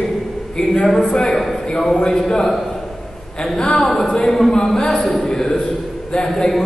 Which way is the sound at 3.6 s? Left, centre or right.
Left.